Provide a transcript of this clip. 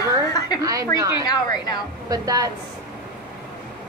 I'm freaking out right now. But that's.